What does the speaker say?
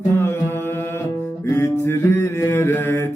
fa, re, re, re.